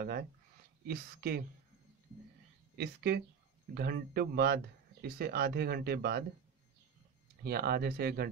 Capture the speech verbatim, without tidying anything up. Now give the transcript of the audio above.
लगाएं। इसके इसके घंटों बाद, इसे आधे घंटे बाद या आधे से एक घंटे।